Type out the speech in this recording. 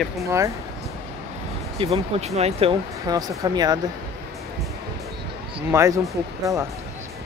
Pro mar. E vamos continuar então a nossa caminhada mais um pouco para lá.